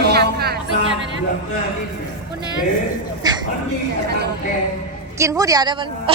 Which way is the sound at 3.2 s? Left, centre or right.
Centre.